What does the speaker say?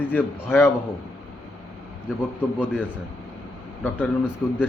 যে ভয়াবহ যে বক্তব্য দিয়েছে ডক্টর ইউনূসকে উদ্দেশ্য।